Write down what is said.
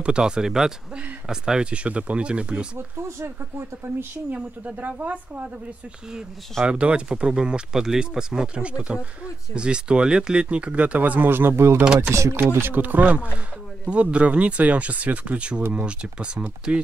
Пытался, ребят, оставить еще дополнительный плюс. Вот тоже какое-то помещение, мы туда дрова складывали сухие для шашлыков. А давайте попробуем, может, подлезть, посмотрим, что там. Откройте. Здесь туалет летний когда-то, возможно, был. Давайте щеколдочку откроем. Вот дровница, я вам сейчас свет включу, вы можете посмотреть.